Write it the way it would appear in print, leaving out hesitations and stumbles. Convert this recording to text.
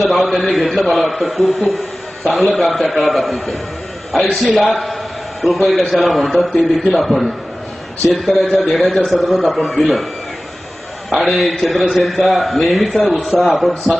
नाव त्यांनी घेतलं, मला वाटतं खूप खूप चांगलं काम त्या काळात आपण केलं. 80 लाख रुपये कशाला म्हणतात ते देखील आपण शेतकऱ्याच्या देण्याच्या संदर्भात आपण दिलं आणि चंद्रसेनचा नेहमीचा उत्साह आपण.